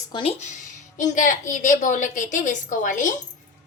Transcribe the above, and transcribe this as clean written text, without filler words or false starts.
ఇంకా ఇదే బౌల్లోకి అయితే వేసుకోవాలి.